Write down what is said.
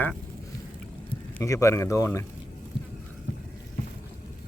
இங்கே பாருங்கள், தோ ஒன்று.